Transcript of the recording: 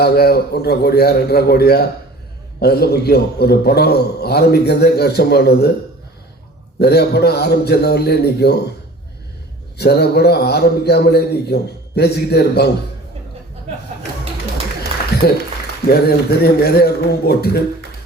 1.5 கோடியா 2.5 கோடியா அதெல்லாம் முக்கியம். ஒரு படம் ஆரம்பிக்கிறதே கஷ்டமானது. நிறையா படம் ஆரம்பித்த லெவல்லே நிற்கும், சில படம் ஆரம்பிக்காமலே நிற்கும், பேசிக்கிட்டே இருப்பாங்க. நிறைய எனக்கு தெரியும், நிறைய ரூம் போட்டு.